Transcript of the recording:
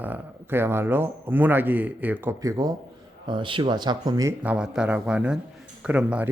그야말로 문학이 꼽히고 시와 작품이 나왔다라고 하는 그런 말이.